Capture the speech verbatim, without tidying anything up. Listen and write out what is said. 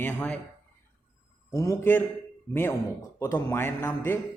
হয় অমুকের মেয়ে অমুক, প্রথম মায়ের নাম দিয়ে।